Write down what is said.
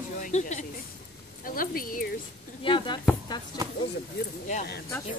Enjoying Jesse's. I love the ears. Yeah, that's Jesse. Those are beautiful. Yeah. That's